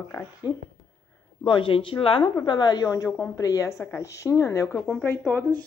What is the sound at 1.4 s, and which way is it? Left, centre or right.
Speech, left.